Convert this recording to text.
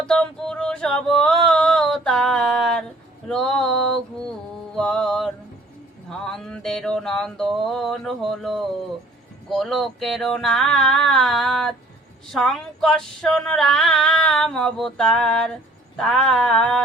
প্রথম পুরুষ অবতার রঘুবর। নন্দের নন্দন হলো গোলকের নাথ, সংকর্ষণ রাম অবতার তার।